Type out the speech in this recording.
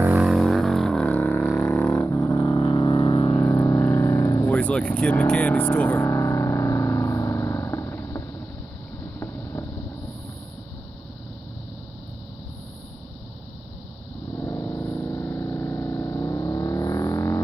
Always like a kid in a candy store.